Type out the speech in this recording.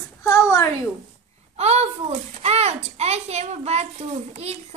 How are you? Awful! Ouch! I have a bad tooth. It